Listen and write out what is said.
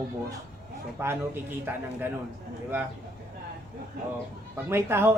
Ubos. So paano kikita ng ganun, di ba? Oh, pag may taho.